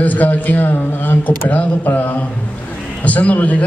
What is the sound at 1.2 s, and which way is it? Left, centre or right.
A man's voice, left.